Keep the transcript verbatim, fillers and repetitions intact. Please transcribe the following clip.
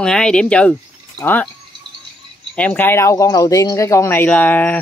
Hai điểm trừ. Đó. Em khai đâu con đầu tiên cái con này là.